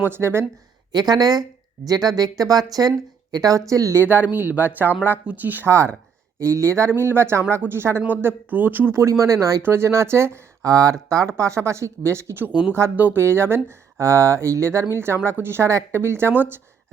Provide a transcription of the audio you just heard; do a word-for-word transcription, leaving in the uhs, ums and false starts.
নেবেন। এখানে যেটা দেখতে পাচ্ছেন এটা হচ্ছে লেদার মিল বা চামড়া কুচি সার। এই লেদার মিল বা চামড়া কুচি সারের মধ্যে প্রচুর পরিমাণে নাইট্রোজেন আছে, আর তার পাশাপাশি বেশ কিছু অনুখাদ্যও পেয়ে যাবেন। এই লেদার মিল চামড়া কুচি সার এক টেবিল চামচ।